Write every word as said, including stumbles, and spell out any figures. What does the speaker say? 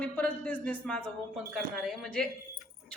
मी परत बिझनेस माझा ओपन करणार आहे, म्हणजे.